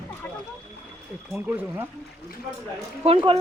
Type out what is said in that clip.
Phone করেছিল না? Phone করলাম।